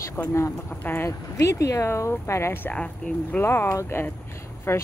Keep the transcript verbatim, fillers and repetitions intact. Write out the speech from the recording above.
Ko na makapag-video para sa aking vlog at first.